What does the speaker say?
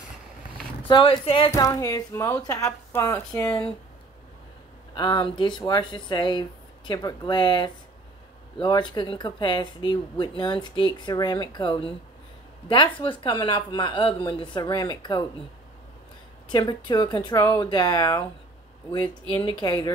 So it says on here it's multi-function, dishwasher safe, tempered glass, large cooking capacity with non-stick ceramic coating. That's what's coming off of my other one, the ceramic coating. Temperature control dial with indicator.